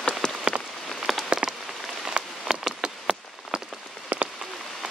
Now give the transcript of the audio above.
(no speech)